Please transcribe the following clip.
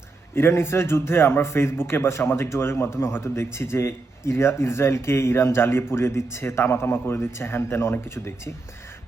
Iran Israel যুদ্ধে আমরা ফেসবুকে বা সামাজিক যোগাযোগ মাধ্যমে হয়তো দেখছি যে ইসরায়েলকে ইরান জ্বালিয়ে পুড়িয়ে দিচ্ছে, তামা তামা করে দিচ্ছে, হ্যান ত্যান অনেক কিছু দেখছি।